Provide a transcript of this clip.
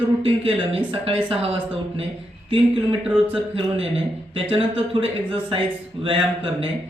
Routine केलं मी, सकाळी 6 वाजता उठणे, 3 किलोमीटर रोजचं फिरून येणे, त्याच्यानंतर थोडे एक्सरसाइज, व्यायाम करणे.